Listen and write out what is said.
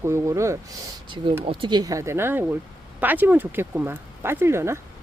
요거를 지금 어떻게 해야 되나? 요걸 빠지면 좋겠구만. 빠지려나?